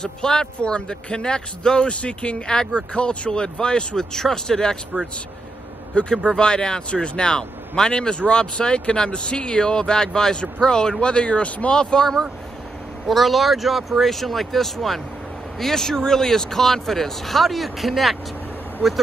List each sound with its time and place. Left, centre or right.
0.0 s speech: centre
6.2 s speech: centre
13.0 s speech: centre